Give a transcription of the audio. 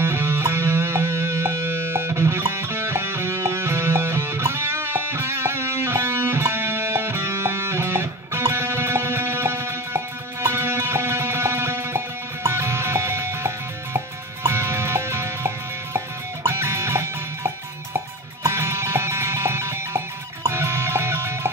(no speech)